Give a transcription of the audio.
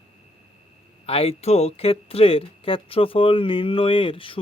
আয়তক্ষেত্রের ক্ষেত্রফল নির্ণয়ের।